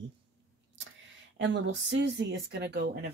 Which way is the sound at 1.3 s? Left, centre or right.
Right.